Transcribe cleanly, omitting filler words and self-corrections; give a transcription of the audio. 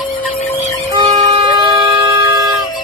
(no speech)